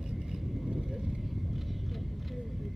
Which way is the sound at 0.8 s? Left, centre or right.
Centre.